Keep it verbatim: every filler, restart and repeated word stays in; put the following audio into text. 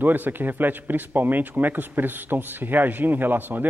Isso aqui reflete principalmente como é que os preços estão se reagindo em relação à